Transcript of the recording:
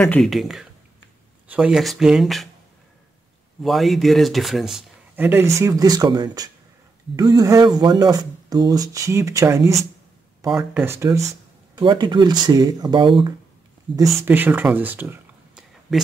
Reading. So I explained why there is difference, and I received this comment: do you have one of those cheap Chinese part testers? What it will say about this special transistor?